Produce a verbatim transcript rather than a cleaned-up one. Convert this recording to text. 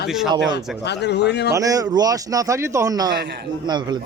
আবহাওয়ার উপর। মানে রস না থাকলে তখন না না ফেলে।